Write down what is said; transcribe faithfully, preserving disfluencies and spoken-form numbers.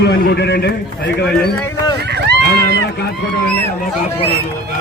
అని కొట్టాడండి సైకిల్ అండి. ఏమన్నా అందరూ క్లాప్స్ కొట్టాలండి, అందరూ క్లాప్స్ కొట్టాలండి.